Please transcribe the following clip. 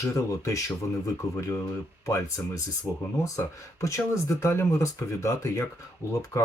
Джерело те, що вони виковирювали пальцями зі свого носа, почали з деталями розповідати, як у лапках.